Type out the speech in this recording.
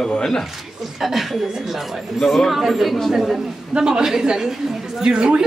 होइन। ल। You ruined.